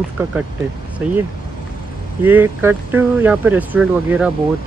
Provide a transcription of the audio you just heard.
का कट है, सही है। ये कट यहाँ पे रेस्टोरेंट वगैरह बहुत।